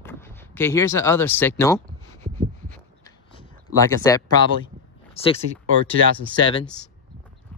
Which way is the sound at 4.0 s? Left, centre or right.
Centre.